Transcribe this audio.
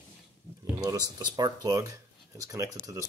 You'll notice that the spark plug is connected to this